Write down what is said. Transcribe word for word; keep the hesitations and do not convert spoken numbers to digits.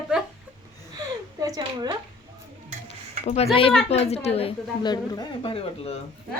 त्याच्यामुळं. पप्पाचा A B positive आहे blood group. काय भारी वाटलं.